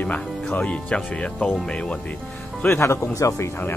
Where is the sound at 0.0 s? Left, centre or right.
Centre.